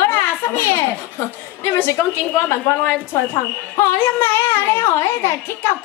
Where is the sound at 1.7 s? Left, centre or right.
Left.